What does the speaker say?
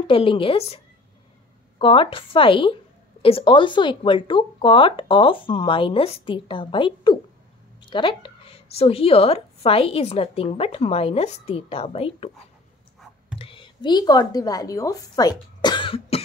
Telling is cot phi is also equal to cot of minus theta by 2, correct? So here phi is nothing but minus theta by 2. We got the value of phi.